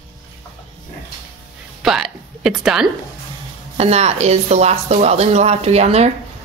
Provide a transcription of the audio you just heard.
But it's done. And that is the last of the welding that'll have to be on there.